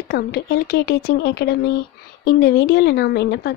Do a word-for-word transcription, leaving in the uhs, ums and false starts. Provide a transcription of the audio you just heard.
Welcome to L K Teaching Academy. இந்த வீடியோவில் நாம் என்ன பார்க்க